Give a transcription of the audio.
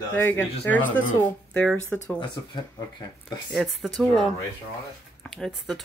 There you go. There's the tool. There's the tool. That's a pen. Okay. It's the tool. Is there an eraser on it? It's the